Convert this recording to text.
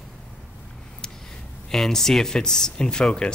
and see if it's in focus.